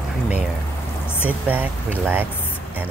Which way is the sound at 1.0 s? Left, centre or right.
Left.